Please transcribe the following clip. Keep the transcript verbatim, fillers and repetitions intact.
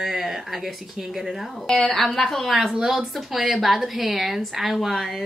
I guess you can't get it out. And I'm not gonna lie, I was a little disappointed by the pants. I was.